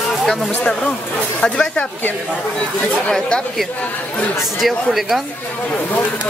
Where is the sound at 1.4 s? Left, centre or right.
Centre.